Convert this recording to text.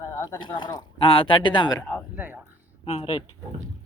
ஆ, தட்டி தான் வரும். ஆ, ரைட்.